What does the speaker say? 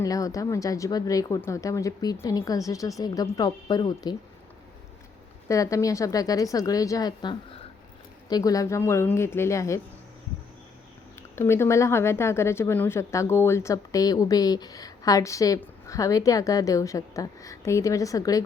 आणल्या होत्या, म्हणजे अजिबात ब्रेक होत नव्हत्या, म्हणजे पीठ आणि कन्सिस्टन्सी एकदम प्रॉपर होती. तर आता मी अशा प्रकारे सगळे जे आहेत ना ते गुलाबजाम वळून घेतलेले आहेत. तुम्ही तुम्हाला हव्या त्या आकाराचे बनवू शकता, गोल, चपटे, उभे, हार्ट शेप, हवे ते आकार देऊ शकता. तर इथे माझे सगळे.